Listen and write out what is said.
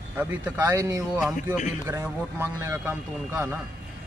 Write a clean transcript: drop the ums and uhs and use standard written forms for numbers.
अभी तक आए नहीं वो, हम क्यों अपील करेंगे? वोट मांगने का काम तो उनका है ना।